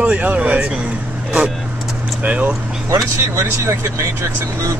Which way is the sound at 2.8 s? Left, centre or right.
Right.